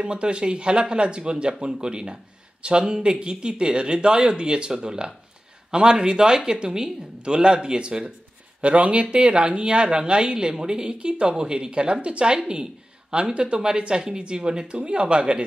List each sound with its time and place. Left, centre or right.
0.0 s speech: right
8.5 s speech: right